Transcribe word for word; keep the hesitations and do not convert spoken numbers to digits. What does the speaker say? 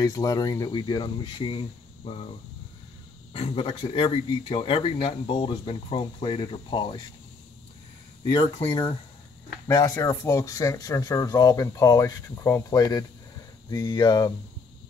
Lettering that we did on the machine. Uh, but like I said, every detail, every nut and bolt has been chrome plated or polished. The air cleaner, mass airflow sensor has all been polished and chrome plated. The um,